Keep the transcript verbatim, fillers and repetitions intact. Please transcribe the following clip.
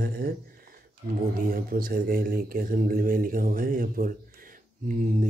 है वो भी यहाँ पर शायद कहीं cash on delivery लिखा हुआ है। यहाँ पर।